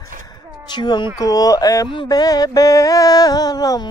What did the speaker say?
Trường của em bé bé lòng.